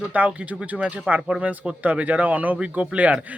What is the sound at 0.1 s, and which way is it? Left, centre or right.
Speech, centre.